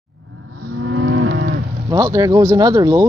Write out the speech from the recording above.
Well, there goes another load.